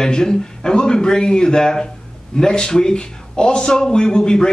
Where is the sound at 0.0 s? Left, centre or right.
Centre.